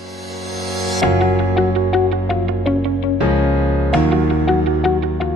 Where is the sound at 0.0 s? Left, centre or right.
Centre.